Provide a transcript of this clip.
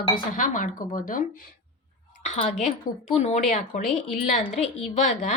ಸಹ ಮಾಡ್ಕೋಬೋದು. ಹಾಗೆ ಉಪ್ಪು ನೋಡಿ ಹಾಕ್ಕೊಳ್ಳಿ, ಇಲ್ಲ ಅಂದರೆ ಇವಾಗ.